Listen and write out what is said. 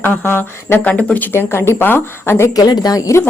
ஆஹா நான் கண்டுபிடிச்சிட்டேன், கண்டிப்பா அந்த கிழடு தான் இரு.